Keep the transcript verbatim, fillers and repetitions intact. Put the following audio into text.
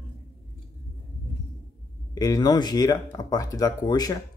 Ele não gira a parte da coxa.